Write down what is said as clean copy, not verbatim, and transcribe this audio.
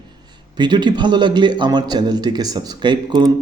ভিডিওটি ভালো লাগলে আমার চ্যানেলটিকে সাবস্ক্রাইব করুন।